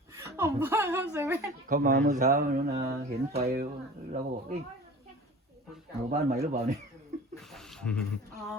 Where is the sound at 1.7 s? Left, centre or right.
Right.